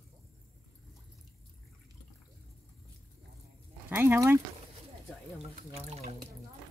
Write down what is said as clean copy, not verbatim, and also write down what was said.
Thấy không ấy?